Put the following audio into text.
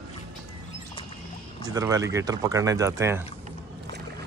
जिधर वो एलिगेटर पकड़ने जाते हैं।